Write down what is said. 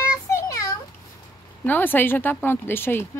Assim não. Não, essa aí já tá pronto, deixa aí.